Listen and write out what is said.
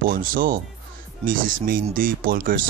Ponso, Mrs. Mainday Polkers.